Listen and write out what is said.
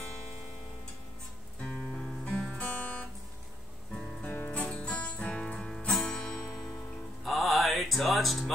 I touched